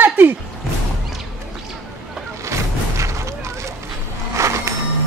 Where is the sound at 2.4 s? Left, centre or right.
Right.